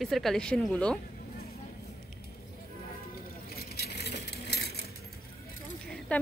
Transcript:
পিসের কালেকশনগুলো।